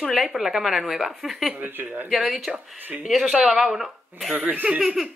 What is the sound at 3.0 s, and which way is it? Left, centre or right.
Speech, centre.